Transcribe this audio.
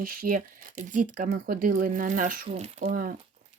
Ще з дітками ходили на нашу.